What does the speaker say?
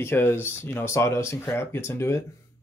Because, you know, sawdust and crap gets into it.